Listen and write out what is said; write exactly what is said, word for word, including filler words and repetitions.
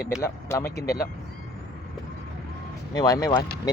เบ็ดแล้วปลาไม่กินเบ็ดแล้ว ไม่ไหวไม่ไหวไม่